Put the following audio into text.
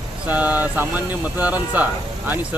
सामान्य मतदारांचा आणि.